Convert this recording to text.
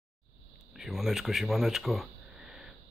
Siemaneczko, siemaneczko.